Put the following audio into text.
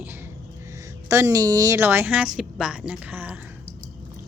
ต้นนี้150 บาทนะคะ